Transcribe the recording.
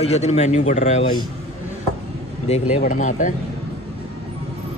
Jatin menu पढ़ रहा है भाई, देख ले पढ़ना आता है।